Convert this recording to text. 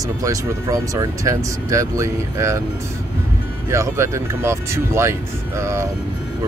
In a place where the problems are intense, deadly, and yeah, I hope that didn't come off too light. We're